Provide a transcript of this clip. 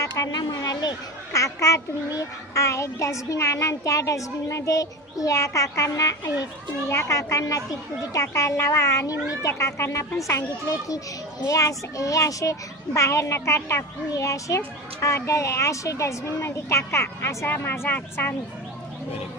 काकांना म्हणाले, काका, तुम्ही एक डस्टबिन आणा आणि त्या डस्टबिनमध्ये या काकांना ती पुडी टाकायला लावा. आणि मी त्या काकांना पण सांगितले की हे असे बाहेर नका टाकू, हे असे डस्टबिनमध्ये टाका. असा माझा आजचा अनुभव.